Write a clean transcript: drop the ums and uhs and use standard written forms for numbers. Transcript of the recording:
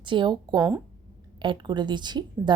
চেয়েও কম অ্যাড করে দিচ্ছি।